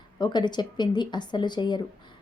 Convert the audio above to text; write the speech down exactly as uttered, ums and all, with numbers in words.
ఒకరు చెప్పింది అస్సలు చెయ్యరు.